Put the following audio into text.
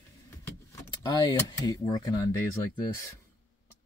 I hate working on days like this.